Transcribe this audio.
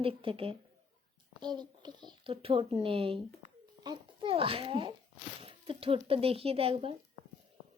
দিক থেকে? এদিক থেকে। তোর ঠোঁট নেই। এত। তোর ঠোঁটটা দেখিয়ে দে একবার।